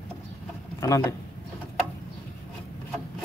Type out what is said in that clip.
Kanan deh.